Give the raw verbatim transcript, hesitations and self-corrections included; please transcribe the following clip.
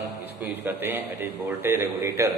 इसको यूज करते हैं, it is voltage regulator.